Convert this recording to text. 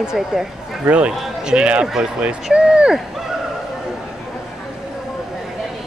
It's right there. Really? In and out both ways? Sure.